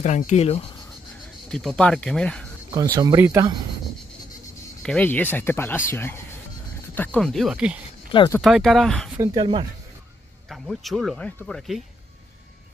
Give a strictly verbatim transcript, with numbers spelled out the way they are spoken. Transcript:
Tranquilo, tipo parque, mira, con sombrita. Qué belleza este palacio, ¿eh? Esto está escondido aquí. Claro, esto está de cara frente al mar. Está muy chulo, ¿eh? Esto por aquí.